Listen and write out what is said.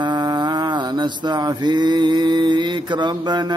نستعفيك، ربنا.